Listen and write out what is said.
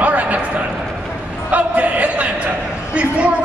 All right, next time. Okay, Atlanta. Before